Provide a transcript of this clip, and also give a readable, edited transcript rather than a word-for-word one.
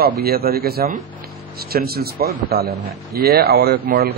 अब ये तरीके से हम स्टेंसिल्स पर बैठा लेना है। ये और एक मॉडल।